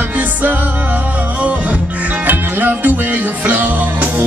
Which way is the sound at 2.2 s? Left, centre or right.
Right.